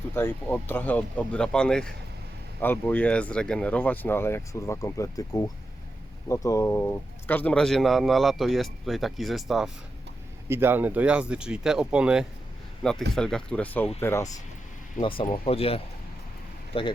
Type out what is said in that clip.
Tutaj trochę obdrapanych, albo je zregenerować, no ale jak są dwa komplety kół, no to w każdym razie na lato jest tutaj taki zestaw idealny do jazdy, czyli te opony na tych felgach, które są teraz na samochodzie. Tak jak